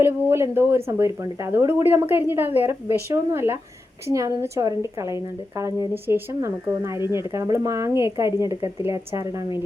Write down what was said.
പോലെ എന്തോ ഒരു സംഭവം ഇരിപ്പുണ്ട് കേട്ടോ. അതോടുകൂടി നമുക്ക് അരിഞ്ഞിടാം, വേറെ വിഷമൊന്നുമല്ല. പക്ഷെ ഞാനൊന്ന് ചുരണ്ടി കളയുന്നുണ്ട്. കളഞ്ഞതിന് ശേഷം നമുക്ക് ഒന്ന് അരിഞ്ഞെടുക്കാം. നമ്മൾ മാങ്ങയൊക്കെ അരിഞ്ഞെടുക്കത്തില്ലേ അച്ചാറിടാൻ വേണ്ടി.